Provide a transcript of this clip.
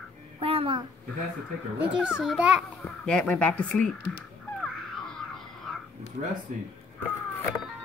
Grandma. It has to take a rest. Did you see that? Yeah, it went back to sleep. It's resting.